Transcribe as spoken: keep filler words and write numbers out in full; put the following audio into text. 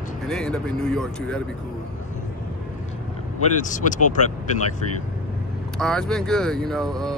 And then end up in New York too. That'd be cool. What is what's bowl prep been like for you? Uh, it's been good, you know. Uh,